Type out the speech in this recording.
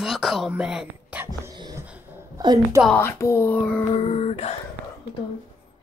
A comment. And dartboard. Hold on.